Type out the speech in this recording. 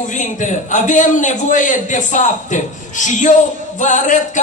Cuvinte, avem nevoie de fapte și eu vă arăt că